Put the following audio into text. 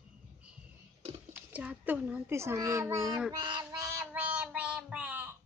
Jatuh nanti sana, Nak.